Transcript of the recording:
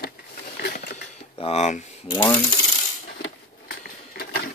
One.